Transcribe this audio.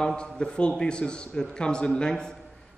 The full pieces, it comes in length.